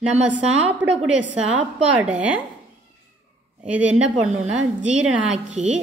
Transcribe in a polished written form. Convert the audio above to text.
நம்ம சாப்பிடக்கூடிய சாப்பாடை இது என்ன பண்ணுன்னா ஜீரணம் ஆக்கி.